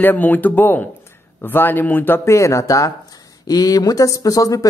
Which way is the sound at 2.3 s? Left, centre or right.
Left.